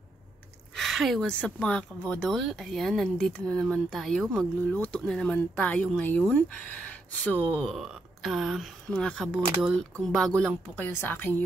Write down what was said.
Hi, what's up mga kabodol? Ayan, nandito na naman tayo. Magluluto na naman tayo ngayon. So, mga kabodol, kung bago lang po kayo sa aking